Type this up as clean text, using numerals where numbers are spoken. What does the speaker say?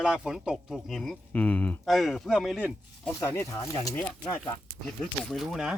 ลาฝนตกถูกหิน อืม เออ เพื่อไม่ลื่น ผมสันนิษฐานอย่างเนี้ยน่าจะผิดหรือถูกไม่รู้นะ